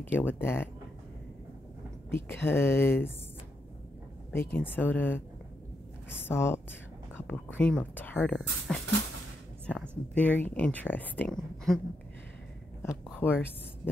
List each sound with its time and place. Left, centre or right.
0.2 s speech: centre
2.4 s speech: centre
4.3 s speech: centre
6.2 s speech: centre
12.8 s speech: centre